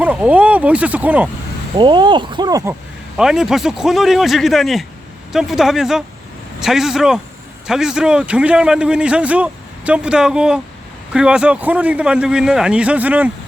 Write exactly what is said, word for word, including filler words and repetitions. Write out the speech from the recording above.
코너. 오, 멋있었어, 코너. 오, 코너. 아니, 벌써 코너링을 즐기다니. 점프도 하면서 자기 스스로 자기 스스로 경기장을 만들고 있는 이 선수, 점프도 하고 그리고 와서 코너링도 만들고 있는, 아니, 이 선수는.